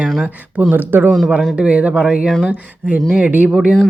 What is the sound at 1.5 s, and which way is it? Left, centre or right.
Speech, right.